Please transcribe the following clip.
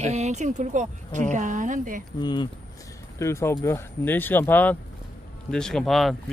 앵앵 불고 길다는데. 여기서 몇 4시간 반, 4시간 반.